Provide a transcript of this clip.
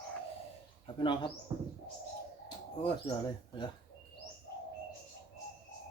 ครับพี่น้องครับ โอ้เสือเลยเสือ